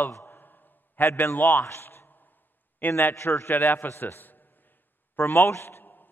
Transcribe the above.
Had been lost in that church at Ephesus. For most